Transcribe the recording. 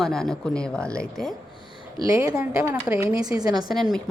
అని అనుకునే వాళ్ళైతే. లేదంటే మనకు రెయినీ సీజన్ వస్తే నేను మీకు.